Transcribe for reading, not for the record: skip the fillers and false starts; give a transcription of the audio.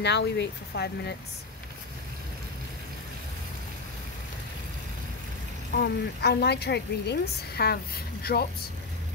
Now we wait for 5 minutes. Our nitrite readings have dropped.